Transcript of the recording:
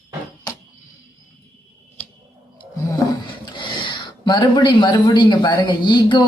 மறுபடி மறுபடி இங்க பாருங்க, ஈகோ.